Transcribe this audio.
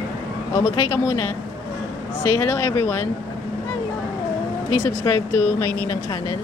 Oh, mag-hi ka muna. Say hello, everyone. Hello. Please subscribe to my Ninang channel.